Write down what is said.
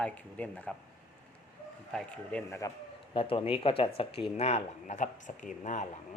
ายคิวเดนนะครับ เป็นป้ายคิวเดนนะครับ และตัวนี้ก็จะสกรีนหน้าหลังนะครับ สกรีนหน้าหลัง